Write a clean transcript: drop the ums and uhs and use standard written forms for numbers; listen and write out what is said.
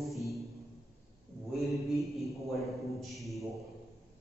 C will be equal to 0.